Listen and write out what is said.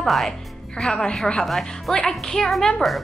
I? Or have I, or have I? But like, I can't remember.